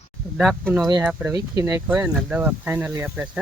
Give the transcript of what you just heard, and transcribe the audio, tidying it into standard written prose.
ડાકુનો way આપણે વીખી નાખ્યો હોય ને દવા ફાઇનલી આપણે.